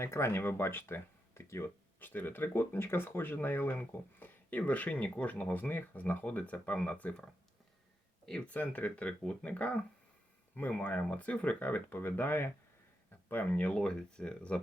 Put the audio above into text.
На екрані ви бачите такі от чотири трикутничка, схожі на ялинку, і в вершині кожного з них знаходиться певна цифра. І в центрі трикутника ми маємо цифру, яка відповідає певній логіці.